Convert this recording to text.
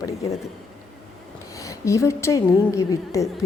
இவற்றை நீங்கிவிட்டு.